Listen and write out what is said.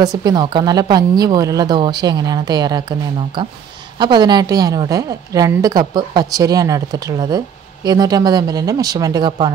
Recipe നോക്കാം. നല്ല പഞ്ഞി പോലുള്ള ദോശ എങ്ങനെയാണ് തയ്യാറാക്കുന്നതെന്ന് നോക്കാം. അപ്പോൾ അതിനായിട്ട് ഞാനിവിടെ 2 കപ്പ് പച്ചരിയാണ് എടുത്തിട്ടുള്ളത്. 250 ml measurement കപ്പാണ്.